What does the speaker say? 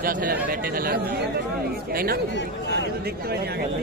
খেলা ব্যাটে খেলা, তাই না?